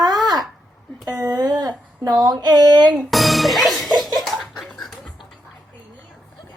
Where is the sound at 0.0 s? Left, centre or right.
Right.